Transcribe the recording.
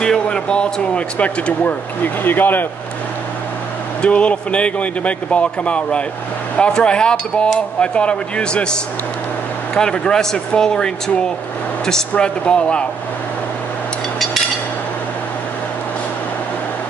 Steel in a ball tool and expect it to work. You gotta do a little finagling to make the ball come out right. After I have the ball, I thought I would use this kind of aggressive fullering tool to spread the ball out.